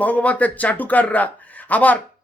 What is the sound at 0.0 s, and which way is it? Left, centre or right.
A man's voice, left.